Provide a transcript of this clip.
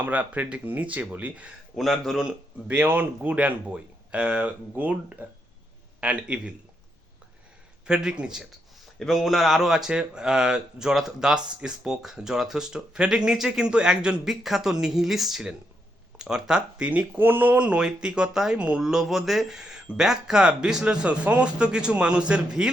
আমরা ফ্রেডরিক নিচে বলি, ওনার ধরুন beyond good and evil, Friedrich নিচের। এবং ওনার আরও আছে দাস স্পোক জরাথুস্ট্র। ফ্রেডরিক নিচে কিন্তু একজন বিখ্যাত নিহিলিস্ট ছিলেন, অর্থাৎ তিনি কোনো নৈতিকতায়, মূল্যবোধে, ব্যাখ্যা, বিশ্লেষণ সমস্ত কিছু মানুষের ভিল।